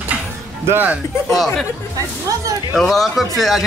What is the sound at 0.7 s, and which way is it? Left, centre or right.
Speech, right.